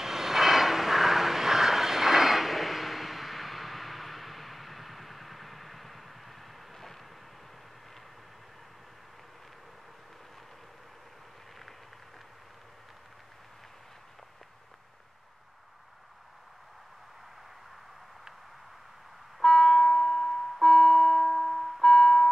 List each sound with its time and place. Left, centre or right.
0.0 s vehicle: centre
19.4 s a sound: centre
21.8 s music: centre